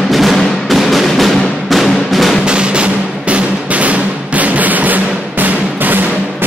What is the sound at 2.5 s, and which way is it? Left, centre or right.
Music, right.